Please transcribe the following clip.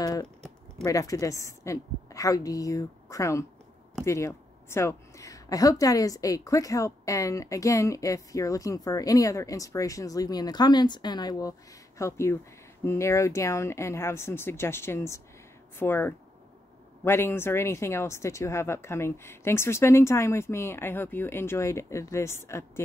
right after this and how do you chrome video. So I hope that is a quick help. And again, if you're looking for any other inspirations, leave me in the comments and I will help you narrow down and have some suggestions for weddings or anything else that you have upcoming. Thanks for spending time with me. I hope you enjoyed this update.